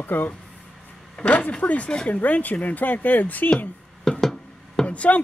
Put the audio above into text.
Out. But that's a pretty slick invention. In fact, I had seen in some